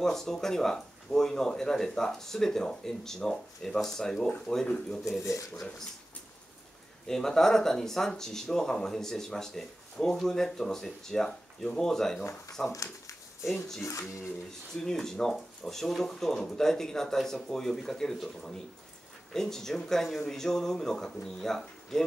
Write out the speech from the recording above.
5月10日には合意の得られたすべての園地の伐採を終える予定でございます。また新たに産地指導班を編成しまして、防風ネットの設置や予防剤の散布、園地出入時の消毒等の具体的な対策を呼びかけるとともに、園地巡回による異常の有無の確認や現